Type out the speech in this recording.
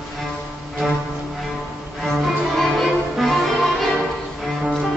(no speech)